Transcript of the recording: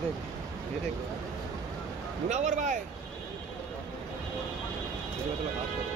ये देख मुनावर भाई, थोड़ा बात करो।